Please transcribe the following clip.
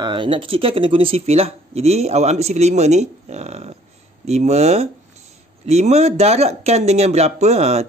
Nak kecilkan kena guna sifir lah. Jadi awak ambil sifir 5 ni. 5. 5 darabkan dengan berapa?